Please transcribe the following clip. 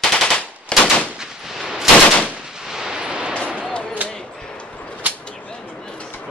No, it ain't. Imagine this.